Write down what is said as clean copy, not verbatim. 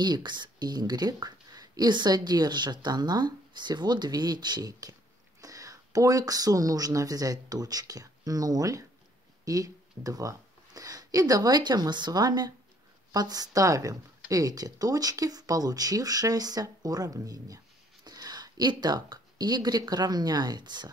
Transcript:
X, Y, и содержит она всего две ячейки. По x нужно взять точки 0 и 2. И давайте мы с вами подставим эти точки в получившееся уравнение. Итак, y равняется.